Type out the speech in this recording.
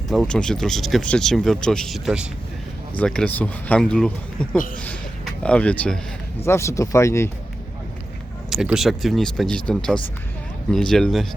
Nauczą się troszeczkę przedsiębiorczości też z zakresu handlu. A wiecie, zawsze to fajniej jakoś aktywniej spędzić ten czas niedzielny.